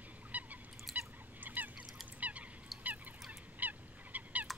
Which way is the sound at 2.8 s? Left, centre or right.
Right.